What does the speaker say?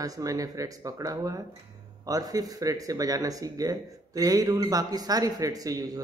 से मैंने फ्रेट्स पकड़ा हुआ है और फिफ्थ फ्रेट से बजाना सीख गए। तो यही रूल बाकी सारी फ्रेट से यूज।